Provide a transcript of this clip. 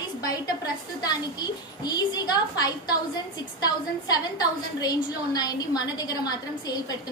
బయట ప్రస్తుతానికి ఈజీగా 5000, 6000, 7000 రేంజ్ లో ఉన్నాయండి. మన దగ్గర మాత్రం సేల్ పెడుతున్నాం.